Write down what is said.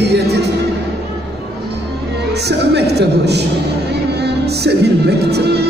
Hediyedir. Sevmek de hoş, sevilmek de.